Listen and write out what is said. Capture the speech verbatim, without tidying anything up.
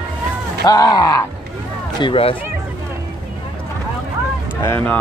Ah! T-Rex. And uh,